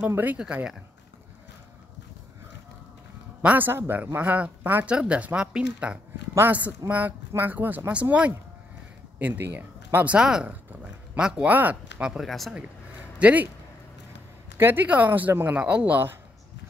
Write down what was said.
Pemberi kekayaan. Maha sabar, maha cerdas, maha pintar, maha kuasa, maha semuanya. Intinya, maha besar, maha kuat, maha perkasa gitu. Jadi ketika orang sudah mengenal Allah,